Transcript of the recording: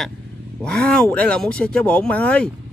Wow, đây là một xe chở bột bạn ơi.